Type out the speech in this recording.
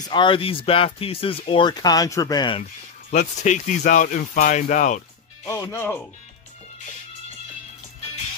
Are these bath pieces or contraband? Let's take these out and find out. Oh no.